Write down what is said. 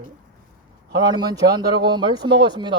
하나님은 제한다라고 말씀하고 있습니다.